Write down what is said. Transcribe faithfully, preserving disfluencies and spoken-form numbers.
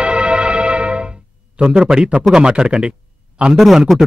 తొందరపడి తప్పుగా మాట్లాడకండి. అందరూ అనుకుంటున్నారు.